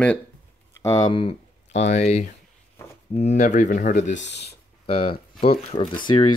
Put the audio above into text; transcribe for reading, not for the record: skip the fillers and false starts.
I never even heard of this book or of the series.